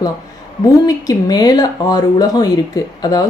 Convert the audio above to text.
பூமிக்கு மேலே 6 உலகம் இருக்குது. அதாவது